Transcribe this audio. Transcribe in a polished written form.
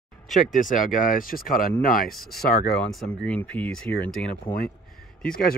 Check this out, guys. Just caught a nice sargo on some green peas here in Dana Point. These guys